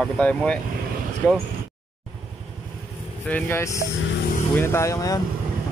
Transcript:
Bago tayo umuwi. Let's go! So yun guys, uwi na tayo ngayon.